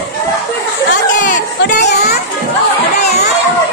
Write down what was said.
Oke, udah ya. Udah ya.